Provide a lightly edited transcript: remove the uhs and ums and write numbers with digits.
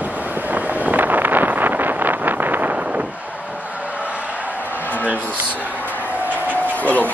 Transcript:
And there's this little